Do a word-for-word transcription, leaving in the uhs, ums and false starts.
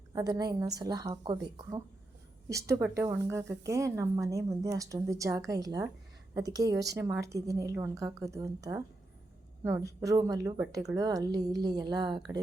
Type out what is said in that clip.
ಅದನ್ನು ಇನ್ನೊಂದು ಸಲ ಹಾಕ್ಕೋಬೇಕು. ಇಷ್ಟು ಬಟ್ಟೆ ಒಣಗಾಕೋಕ್ಕೆ ನಮ್ಮ ಮನೆ ಮುಂದೆ ಅಷ್ಟೊಂದು ಜಾಗ ಇಲ್ಲ. ಅದಕ್ಕೆ ಯೋಚನೆ ಮಾಡ್ತಿದ್ದೀನಿ ಎಲ್ಲಿ ಒಣಗಾಕೋದು ಅಂತ. ನೋಡಿ, ರೂಮಲ್ಲೂ ಬಟ್ಟೆಗಳು ಅಲ್ಲಿ ಇಲ್ಲಿ ಎಲ್ಲ ಕಡೆ.